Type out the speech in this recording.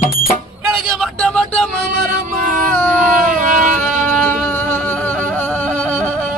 எனக்கு வட்ட வட்ட மாமரம்மா.